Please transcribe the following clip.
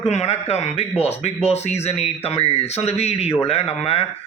வணக்கம். Bigg Boss season 8 Tamil. So அந்த வீடியோவில் நம்ம